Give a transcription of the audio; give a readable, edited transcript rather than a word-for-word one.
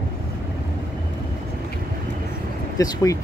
This week